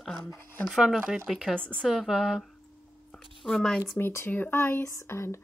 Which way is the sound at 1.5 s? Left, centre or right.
Centre.